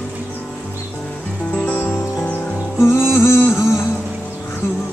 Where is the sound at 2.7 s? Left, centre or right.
Left.